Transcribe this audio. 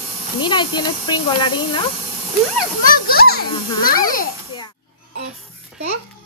Mira, ahí tiene sprinkle la harina. It smells good. Smell it. Yeah. Este.